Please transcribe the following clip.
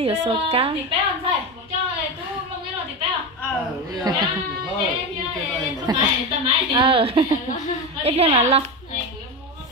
Yuav xuas kab. Ib pliag mam los.